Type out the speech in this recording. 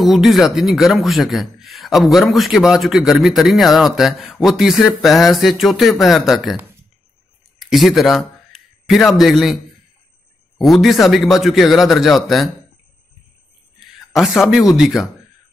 गुद्दी जाती नहीं, गर्म खुशक है। अब गर्म खुश्क के बाद चूंकि गर्मी तरीन आना होता है वो तीसरे पहर से चौथे पहर तक है। इसी तरह फिर आप देख लें गुद्दी साबी के बाद चूंकि अगला दर्जा होता है असाबी गुद्दी का।